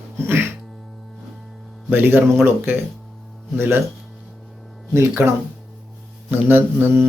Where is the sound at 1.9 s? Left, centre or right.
Right.